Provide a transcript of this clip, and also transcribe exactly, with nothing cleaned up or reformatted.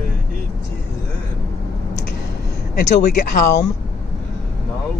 Until we get home. No.